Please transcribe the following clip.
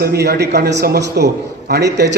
मी या ठिकाणी समजतो आणि त्याच्या.